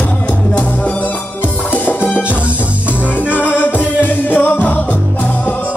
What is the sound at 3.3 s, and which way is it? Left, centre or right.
Music, left.